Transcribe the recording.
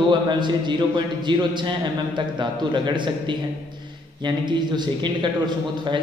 mm से 0.06 mm तक धातु रगड़ सकती है। यानी कि जो सेकंड कट और स्मूथ फाइल।